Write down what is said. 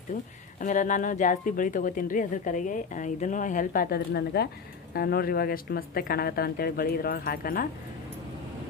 ಆಮೇಲೆ ನಾನು ಜಾಸ್ತಿ ಬಳಿ ತೊಗೋತೀನಿ ರೀ, ಅದ್ರ ಕಡೆಗೆ ಇದನ್ನು ಹೆಲ್ಪ್ ಆತದ್ರಿ ನನಗೆ. ನೋಡ್ರಿ, ಇವಾಗ ಎಷ್ಟು ಮಸ್ತ್ ಕಾಣಕತ್ತಾವ ಅಂತೇಳಿ ಬಳಿ ಇದ್ರೊಳಗೆ ಹಾಕೋಣ.